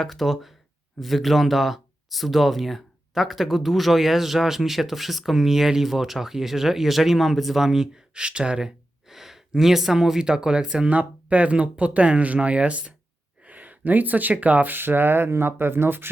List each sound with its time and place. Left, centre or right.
0.0 s speech: centre
10.8 s speech: right